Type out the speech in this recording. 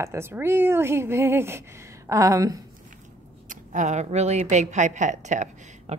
Got this really big pipette tip.